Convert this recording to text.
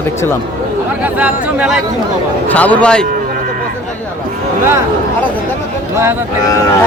দেখছিলাম। সাবুর ভাই।